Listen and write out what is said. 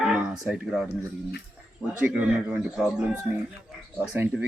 మా సైట్కి రావడం జరిగింది. వచ్చి ఇక్కడ ఉన్నటువంటి ప్రాబ్లమ్స్ని సైంటిఫిక్.